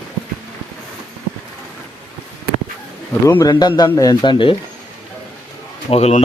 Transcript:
Room rent ఎంత అండి? ఒకరు.